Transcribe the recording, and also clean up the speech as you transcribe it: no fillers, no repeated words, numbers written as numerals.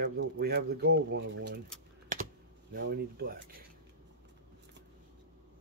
We have the gold 1 of 1. Now we need the black.